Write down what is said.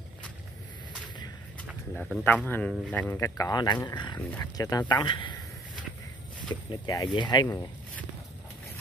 Là bên tống anh đang cắt cỏ đang đặt cho nó tắm. Chuột nó chạy dễ thấy mọi người.